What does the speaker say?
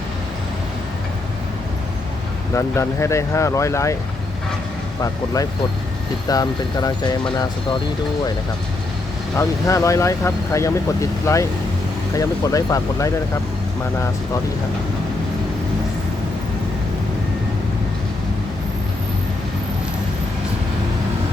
ดันดันให้ได้ 500 ไลค์ ฝากกดไลค์กดติดตามเป็นกำลังใจมานาสตอรี่ด้วยนะครับ เอาอีก 500 ไลค์ครับ ใครยังไม่กดติดไลค์ ใครยังไม่กดไลค์ฝากกดไลค์ด้วยนะครับ มานาสตอรี่ครับ